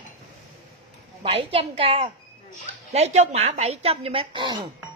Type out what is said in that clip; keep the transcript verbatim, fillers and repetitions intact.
bảy trăm k. Lấy chốt mã bảy trăm giùm em.